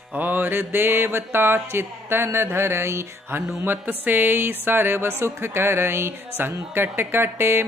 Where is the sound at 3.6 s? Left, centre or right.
Right.